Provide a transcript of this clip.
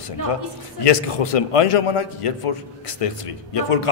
Հա։ Ես կխոսեմ այն ժամանակ, երբ որ կստեղծվի, երբ որ։